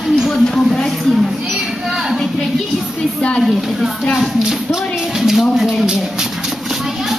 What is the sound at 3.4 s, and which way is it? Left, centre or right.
A woman's voice, centre.